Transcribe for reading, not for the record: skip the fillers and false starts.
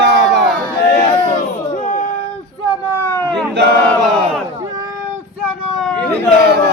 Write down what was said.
Shiv Sena. जिंदाबाद. शिवसेना. जिंदाबाद.